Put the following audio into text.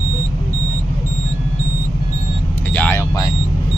ขยายออกไป